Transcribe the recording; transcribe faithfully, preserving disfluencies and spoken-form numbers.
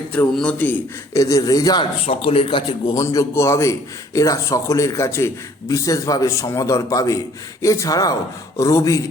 ক্ষেত্রে উন্নতি, এদের রেজাল্ট সকলের কাছে গ্রহণযোগ্য হবে, এরা সকলের কাছে বিশেষভাবে সমাদর পাবে। এছাড়াও রবির।